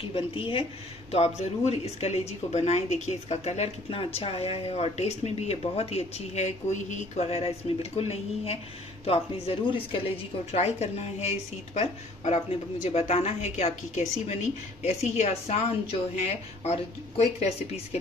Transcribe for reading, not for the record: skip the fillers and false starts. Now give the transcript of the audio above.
बनती है। तो आप ज़रूर इस कलेजी को बनाएं। देखिए इसका कलर कितना अच्छा आया है और टेस्ट में भी ये बहुत ही अच्छी है, कोई हीक वगैरह इसमें बिल्कुल नहीं है। तो आपने ज़रूर इस कलेजी को ट्राई करना है इस ईद पर और आपने मुझे बताना है कि आपकी कैसी बनी। ऐसी ही आसान जो है और क्विक रेसिपीज़ के।